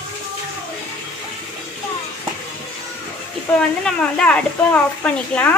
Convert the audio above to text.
இப்போ வந்து நம்ம வந்து அடுப்பை ஆஃப் பண்ணிக்கலாம்.